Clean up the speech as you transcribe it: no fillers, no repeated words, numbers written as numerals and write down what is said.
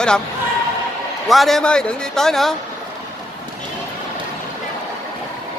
Đầm. Qua đi em ơi, đừng đi tới nữa.